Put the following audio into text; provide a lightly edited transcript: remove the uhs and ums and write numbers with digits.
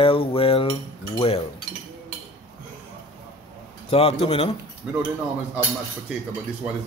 Well, well. Talk to me now. You know they normally have mashed potato, but this one is